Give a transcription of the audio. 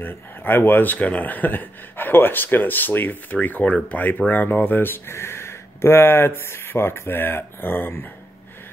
I was gonna sleeve 3/4 pipe around all this, but fuck that.